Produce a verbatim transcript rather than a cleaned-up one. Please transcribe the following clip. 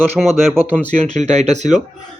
দশম অধ্যায়ের প্রথম সৃজনশীলটা এটা ছিল।